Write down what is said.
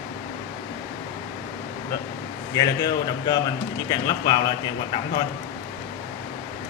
Đó. Vậy là cái động cơ mình chỉ cần lắp vào là hoạt động thôi.